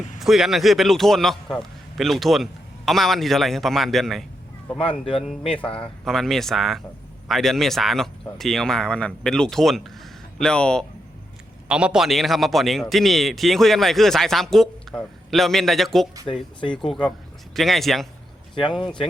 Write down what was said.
คุยกันนั่นคือเป็นลูกโทนเนาะ ครับ เป็นลูกโทน เอามาวันที่เท่าไหร่ประมาณเดือนไหน ประมาณเดือนเมษา ประมาณเมษา ครับ ปลายเดือนเมษาเนาะ ครับ ที่เอามาวันนั้น เป็นลูกโทน แล้วเอามาป้อนเองนะครับ มาป้อนเอง ครับ ที่นี่ที่ยังคุยกันไว้คือสายสามกุ๊ก ครับ แล้วเม่นได้จะกุ๊ก ได้สี่กูกับ ยังไงเสียง เสียงเสียง